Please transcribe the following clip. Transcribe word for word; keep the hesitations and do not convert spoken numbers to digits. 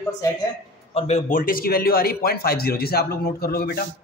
पर सेट है और वोल्टेज की वैल्यू आ रही है point five zero, जिसे आप लोग नोट कर लोगे बेटा।